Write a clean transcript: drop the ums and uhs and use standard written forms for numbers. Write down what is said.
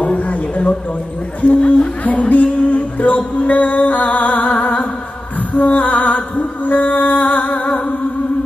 องไห้อย่างกับรถโดนยึด ถึงแผ่นดินกลบหน้า ข้าทุกน้ำ